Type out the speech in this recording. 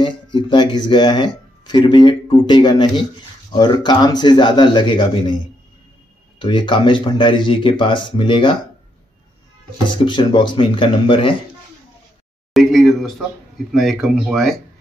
इतना घिस गया है, फिर भी ये टूटेगा नहीं और काम से ज़्यादा लगेगा भी नहीं। तो ये कामेश भंडारी जी के पास मिलेगा, डिस्क्रिप्शन बॉक्स में इनका नंबर है। देख लीजिए दोस्तों, इतना ये कम हुआ है।